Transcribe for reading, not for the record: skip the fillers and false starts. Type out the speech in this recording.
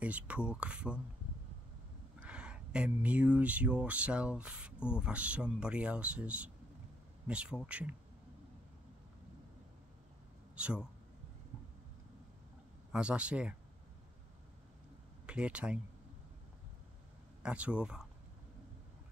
Is poke fun. Amuse yourself over somebody else's misfortune. So, as I say, playtime, that's over.